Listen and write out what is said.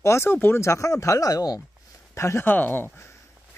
와서 보는 작황은 달라요. 달라.